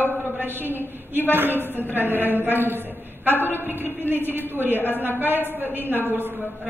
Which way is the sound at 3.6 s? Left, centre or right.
Right.